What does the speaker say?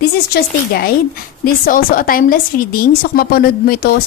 This is just a guide. This is also a timeless reading. So kung mapanood mo ito